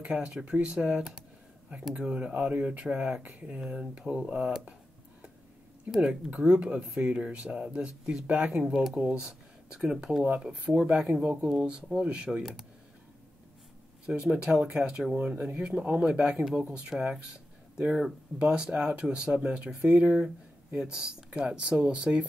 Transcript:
Telecaster preset. I can go to audio track and pull up even a group of faders. These backing vocals, it's going to pull up 4 backing vocals. I'll just show you. So there's my Telecaster one, and here's all my backing vocals tracks. They're bussed out to a submaster fader. It's got solo safe.